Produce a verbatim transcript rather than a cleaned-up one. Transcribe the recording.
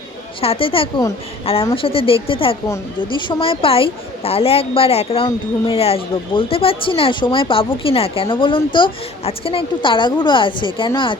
সাথে থাকুন আর আমার সাথে দেখতে থাকুন। যদি সময় পাই তাহলে একবার এক রাউন্ড ঢু মেরে আসবো। বলতে পারছি না সময় পাবো কি না, কেন বলুন তো আজকে না একটু তাড়াহুড়ো আছে। কেন?